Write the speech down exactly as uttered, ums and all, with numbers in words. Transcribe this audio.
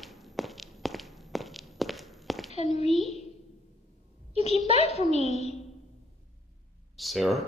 Henry? You came back for me. Sarah?